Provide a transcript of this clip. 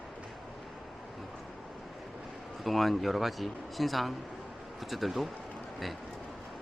그동안 여러가지 신상 굿즈들도 네.